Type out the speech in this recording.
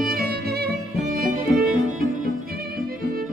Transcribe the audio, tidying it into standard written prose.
(no speech)